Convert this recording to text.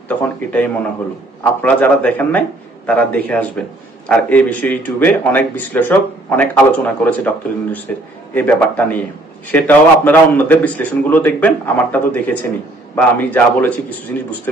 তখন এটাই মনে হলো। আপনারা যারা দেখেন নাই তারা দেখে আসবেন। আর এই বিষয়ে ইউটিউবে অনেক বিশ্লেষক অনেক আলোচনা করেছে ডক্টর ইউনূসের এই ব্যাপারটা নিয়ে, সেটাও আপনারা অন্যদের বিশ্লেষণগুলো দেখবেন, আমারটা তো দেখেছেনই, বা আমি যা বলেছি কিছু জিনিস বুঝতে।